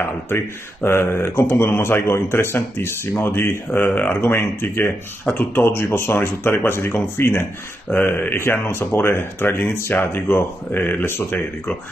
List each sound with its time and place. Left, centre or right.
0.8 s speech: left